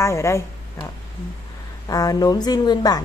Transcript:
Ở đây. Đó. Núm zin nguyên bản.